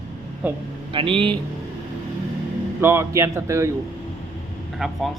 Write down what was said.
6อันนี้ รอเกียร์สเตอร์อยู่ นะครับของ